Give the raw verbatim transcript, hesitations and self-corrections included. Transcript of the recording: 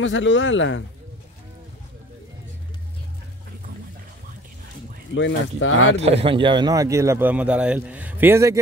Vamos a saludarla. Buenas Aquí, tardes. Ah, con llave. No, aquí la podemos dar a él. Fíjese que